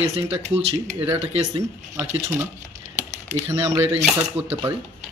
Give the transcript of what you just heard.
কেসিংটা খুলছি, এটা একটা কেসিং আর কিছু না। এখানে আমরা এটা ইনসার্ট করতে পারি।